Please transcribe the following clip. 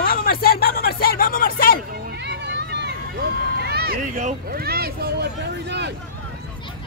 Vamos, Marcel, vamos, Marcel, vamos, Marcel. There you go. Very nice, Owen, very nice.